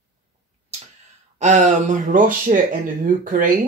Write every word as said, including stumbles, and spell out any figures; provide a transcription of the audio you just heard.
Um, Russia en Ukraine.